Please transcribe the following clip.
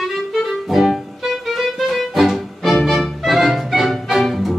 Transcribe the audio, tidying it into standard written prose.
(no speech)